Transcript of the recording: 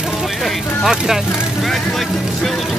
Okay. Congratulations to Phil.